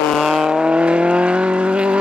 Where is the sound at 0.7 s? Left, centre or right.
Right.